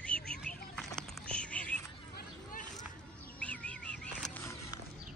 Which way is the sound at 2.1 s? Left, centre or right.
Left.